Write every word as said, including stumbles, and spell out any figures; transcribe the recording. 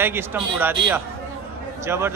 एक स्टंप उड़ा दिया जबरदस्त।